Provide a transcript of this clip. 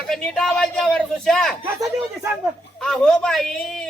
नीट आवाज द्यावर सुशा. कसं देऊ ते सांग बरं. अहो बाई.